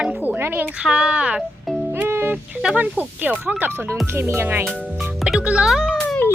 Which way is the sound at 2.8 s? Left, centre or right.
Right.